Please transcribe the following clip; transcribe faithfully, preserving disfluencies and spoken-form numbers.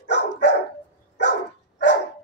(no speech)